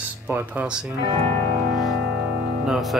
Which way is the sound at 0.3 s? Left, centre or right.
Centre.